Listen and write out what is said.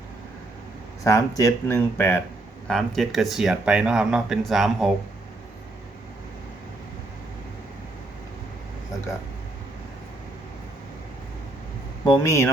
37 18 37 ก็เฉียดไปเนาะครับเนาะเป็น36แล้วก็ บ่มีเนาะ